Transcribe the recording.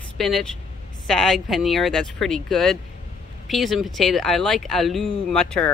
Spinach, sag paneer, that's pretty good. Peas and potato. I like aloo mutter.